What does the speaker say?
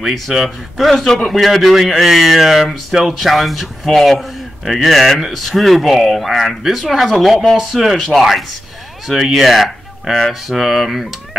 So, first up, we are doing a stealth challenge for, again, Screwball, and this one has a lot more searchlights. So, yeah.